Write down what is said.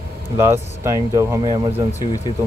Last time जब हमें emergency हुई थी तो।